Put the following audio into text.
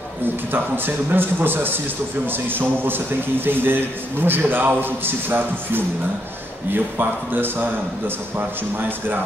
O que está acontecendo, mesmo que você assista o filme sem som, você tem que entender, no geral, do que se trata o filme, né? E eu parto dessa parte mais gráfica.